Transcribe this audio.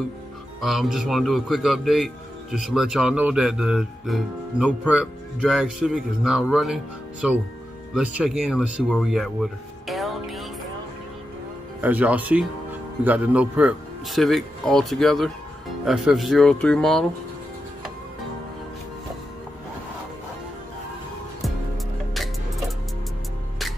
Just want to do a quick update just to let y'all know that the no prep drag Civic is now running. So let's check in and let's see where we at with her. As y'all see, we got the no prep Civic all together, FF03 model.